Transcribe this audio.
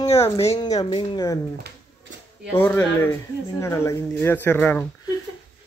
Vengan, vengan, vengan. Córrele, vengan a la India, ya cerraron.